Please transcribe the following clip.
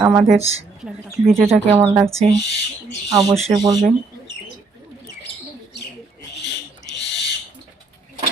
আমাদের ভিডিওটা কেমন লাগছে অবশ্যই বলবেন।